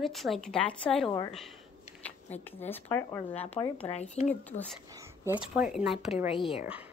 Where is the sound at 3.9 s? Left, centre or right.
Left.